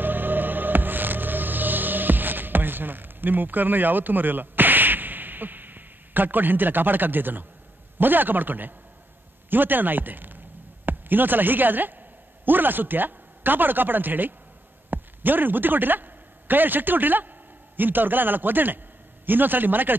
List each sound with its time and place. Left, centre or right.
0.0 s music: right
8.0 s speech: right